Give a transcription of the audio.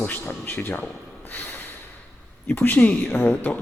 Coś tam się działo. I później to.